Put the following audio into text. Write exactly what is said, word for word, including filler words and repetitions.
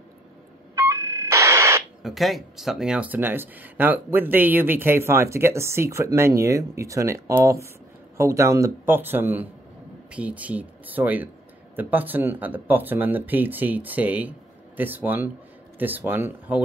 Okay, something else to notice. Now, with the U V K five, to get the secret menu, you turn it off, hold down the bottom P T, sorry, the button at the bottom and the P T T, this one, this one, hold